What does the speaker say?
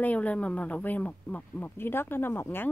Leo lên mà lậu ve mọc dưới đất đó, nó mọc ngắn.